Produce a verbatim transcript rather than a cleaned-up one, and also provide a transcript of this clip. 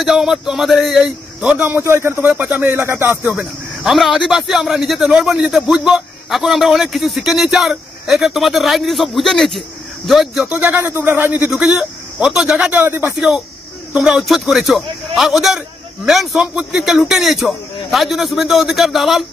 যাও, আমার আমাদের এই এই ধর্ণা মঞ্চ, এখানে তোমাদের পাচামি এলাকাতে আসতে হবে না। আমরা আদিবাসী, আমরা নিজেতে লড়বো, নিজেতে বুঝবো। এখন আমরা অনেক কিছু শিখে নিয়েছি, আর এখানে তোমাদের রাজনীতি সব বুঝে নিয়েছি। যত জায়গাতে তোমরা রাজনীতি ঢুকেছে অত জায়গাতে আদিবাসীকে তোমরা উচ্ছেদ করেছো আর ওদের মেন সম্পত্তিকে লুটে নিয়েছো। তার জন্য শুভেন্দু অধিকারী দালাল।